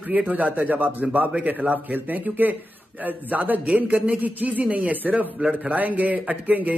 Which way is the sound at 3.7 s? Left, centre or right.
Right.